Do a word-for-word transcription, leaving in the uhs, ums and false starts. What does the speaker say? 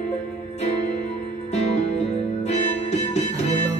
I will.